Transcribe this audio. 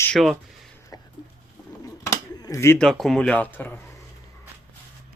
Що від акумулятора.